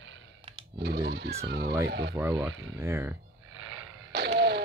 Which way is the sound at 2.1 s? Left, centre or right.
Centre.